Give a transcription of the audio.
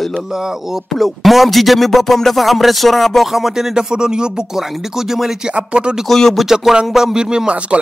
Illallah ëpplaw. Moom ci jëmmi boppam dafa am restaurant boo xamante ne dafa doon yóbbu courant di ko jëmale ci ab poto, di ko yóbbu ca courant ba mbir mi maas ko.